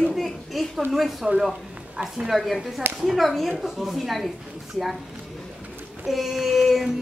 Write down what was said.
Esto no es solo a cielo abierto, es a cielo abierto y sin anestesia.